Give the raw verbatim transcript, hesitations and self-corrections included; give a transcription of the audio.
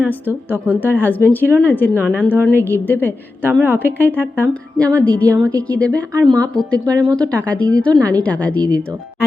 আসতো তখন তো আর হাজব্যান্ড ছিল না যে নানান ধরনের গিফট দেবে, তো আমরা অপেক্ষায় থাকতাম যে আমার দিদি আমাকে কি দেবে, আর মা প্রত্যেকবারের মতো টাকা দিয়ে দিত, নানি টাকা দিয়ে দিত। আর।